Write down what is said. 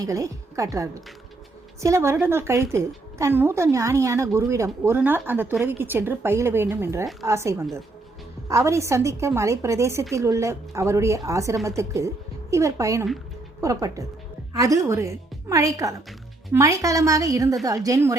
கற்றார்கள். சில வருடங்கள் கழித்து தன் மூத்த ஞானியான குருவிடம் ஒரு நாள் அந்த துறவிக்கு சென்று பயில வேண்டும் என்ற ஆசை வந்தது. அவரை சந்திக்க மலை பிரதேசத்தில் உள்ள அவருடைய ஆசிரமத்துக்கு இவர் பயணம் புறப்பட்டது. அது ஒரு மழைக்காலம். மழைக்காலமாக இருந்ததால் ஜென் முறை.